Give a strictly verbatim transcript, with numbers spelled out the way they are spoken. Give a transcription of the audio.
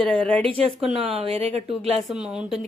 Ready చేసుకున్న వేరేగా two glass ఉంటుంది.